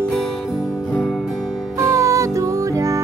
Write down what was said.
Adorado.